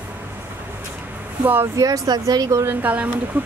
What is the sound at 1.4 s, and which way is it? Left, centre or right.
Speech, right.